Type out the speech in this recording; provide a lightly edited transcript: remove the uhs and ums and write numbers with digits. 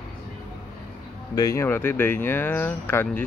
Day-nya berarti day-nya kanji.